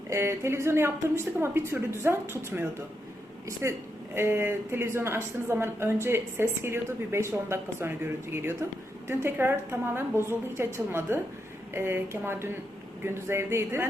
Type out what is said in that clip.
Televizyonu yaptırmıştık ama bir türlü düzen tutmuyordu. İşte televizyonu açtığınız zaman önce ses geliyordu, bir 5-10 dakika sonra görüntü geliyordu. Dün tekrar tamamen bozuldu, hiç açılmadı. Kemal dün gündüz evdeydi.